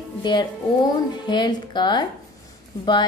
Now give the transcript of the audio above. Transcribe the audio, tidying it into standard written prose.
Their own health card by